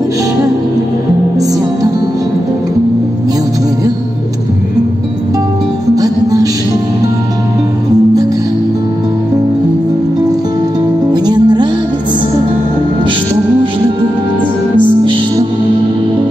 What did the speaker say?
Шар земной не уплывет под нашими ногами. Мне нравится, что можно быть смешной.